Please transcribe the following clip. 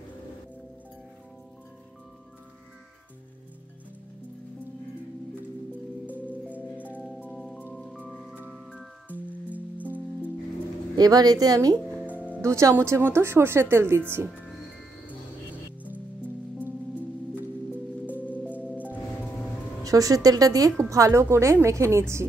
এবার এতে আমি 2 চামচের মতো সর্ষের তেল দিচ্ছি। সর্ষের তেলটা দিয়ে খুব ভালো করে মেখে নিচ্ছি।